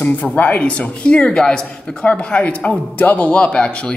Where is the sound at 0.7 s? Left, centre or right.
Left.